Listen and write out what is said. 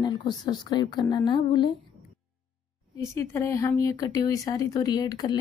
Channel को subscribe करना ना भूलें। इसी तरह हम ये कटी हुई सारी तोरी ऐड कर लें।